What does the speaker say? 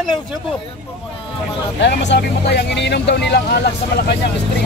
Cebu. Kaya masabi mo tayo, ang iniinom daw nilang alak sa Malacanang is